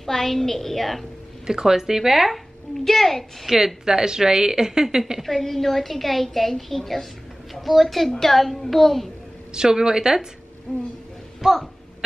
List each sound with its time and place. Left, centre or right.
0.0 s a woman's voice: centre
1.5 s a woman's voice: centre
3.4 s a woman's voice: centre
5.2 s a woman's voice: centre
9.5 s a woman's voice: centre
11.4 s a woman's voice: centre